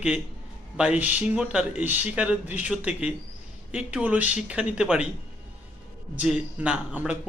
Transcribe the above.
বা এই সিংহটার এই শিকারের দৃশ্য থেকে একটু হলেও শিক্ষা নিতে পারি যে না, আমরা।